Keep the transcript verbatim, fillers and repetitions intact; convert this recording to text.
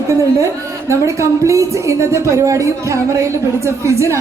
കൊടുക്കുന്നുണ്ട്. നമ്മുടെ കംപ്ലീറ്റ് ഇന്നത്തെ പരിപാടിയും ക്യാമറയിൽ പിടിച്ച ഫിജിൻ.